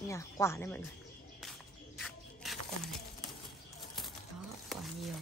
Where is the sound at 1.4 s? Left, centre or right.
Centre.